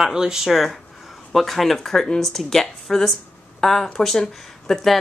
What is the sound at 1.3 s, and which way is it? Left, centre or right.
Speech, centre.